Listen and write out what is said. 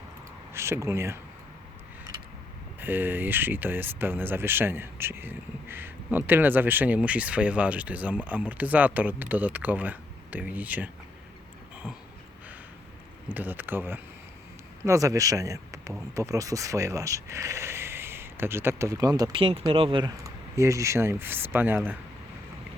Szczególnie jeśli to jest pełne zawieszenie. Czyli no, tylne zawieszenie musi swoje ważyć. To jest amortyzator dodatkowe. Tutaj widzicie. O, dodatkowe. No zawieszenie po prostu swoje waży. Także tak to wygląda. Piękny rower. Jeździ się na nim wspaniale.